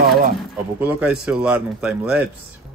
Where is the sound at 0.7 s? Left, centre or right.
Centre.